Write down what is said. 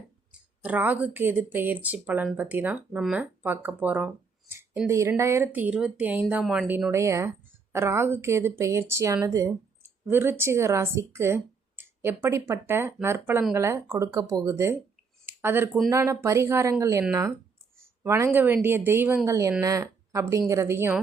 ராகு கேது பெயர்ச்சி பலன் பற்றி தான் நம்ம பார்க்க போகிறோம். இந்த 2025ஆம் ஆண்டினுடைய ராகு கேது பெயர்ச்சியானது விருச்சிக ராசிக்கு எப்படிப்பட்ட நற்பலன்களை கொடுக்க போகுது, அதற்குண்டான பரிகாரங்கள் என்ன, வணங்க வேண்டிய தெய்வங்கள் என்ன அப்படிங்கிறதையும்.